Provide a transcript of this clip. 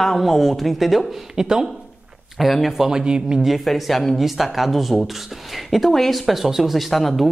Um ao outro, entendeu? Então, é a minha forma de me diferenciar, me destacar dos outros. Então é isso, pessoal. Se você está na dúvida,